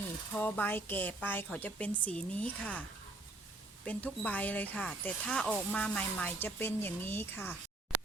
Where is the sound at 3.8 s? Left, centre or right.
Centre.